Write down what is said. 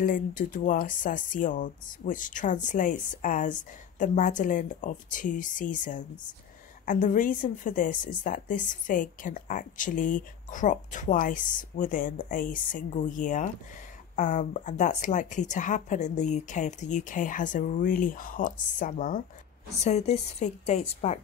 De Deux Saisons, which translates as the Madeleine of Two Seasons. And the reason for this is that this fig can actually crop twice within a single year. And that's likely to happen in the UK if the UK has a really hot summer. So this fig dates back